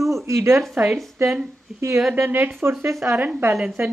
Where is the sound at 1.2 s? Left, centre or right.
Right.